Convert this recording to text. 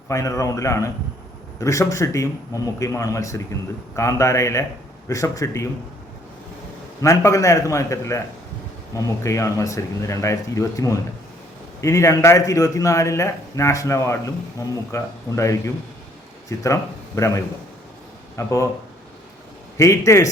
Final റൗണ്ടിലാണ്. Rishabh ഷെട്ടിയും മമ്മൂക്കയുമാണ് മത്സരിക്കുന്നത്. കാന്താരയിലെ ഋഷഭ് ഷെട്ടിയും നൻപകൽ നേരത്ത് മയക്കത്തിലെ മമ്മൂക്കയുമാണ് മത്സരിക്കുന്നത് 2023-ല്. ഇനി 2024-ലെ നാഷണൽ അവാർഡിലും മമ്മൂക്ക ഉണ്ടായിരിക്കും. ചിത്രം ഭ്രമയുഗം. അപ്പോൾ ഹേറ്റേഴ്സ്.